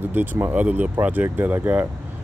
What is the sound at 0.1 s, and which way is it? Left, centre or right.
Speech, right.